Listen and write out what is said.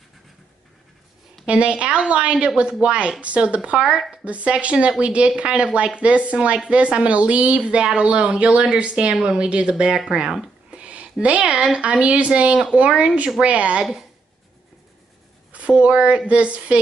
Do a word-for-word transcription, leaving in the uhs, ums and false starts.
And they outlined it with white. So the part, the section that we did kind of like this and like this, I'm gonna leave that alone. You'll understand when we do the background. Then I'm using orange red for this figure.